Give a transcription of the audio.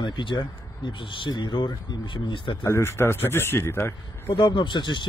Sanepidzie, nie przeczyścili rur i musimy niestety... Ale już teraz przeczyścili, tak? Podobno przeczyścili.